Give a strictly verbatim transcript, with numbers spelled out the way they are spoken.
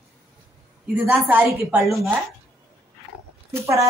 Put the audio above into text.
இதுதான் சாரிக்கு பல்லுங்க. சூப்பரா.